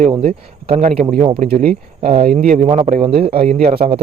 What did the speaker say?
வந்து கண்காணிக்க முடியும் அப்படின்னு சொல்லி இந்திய விமானப்படை வந்து இந்திய அரசாங்கத்தை.